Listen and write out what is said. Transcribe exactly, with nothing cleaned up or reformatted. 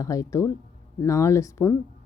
மிளகாய்த்தூள், நாலு ஸ்பூன்.